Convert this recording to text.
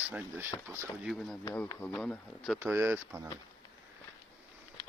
Widzę, się poschodziły na białych ogonach, ale co to jest, panowie?